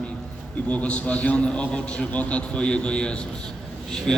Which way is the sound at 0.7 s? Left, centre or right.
Centre.